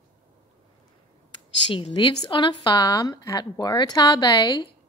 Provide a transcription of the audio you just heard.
She lives on a farm at Waratah Bay.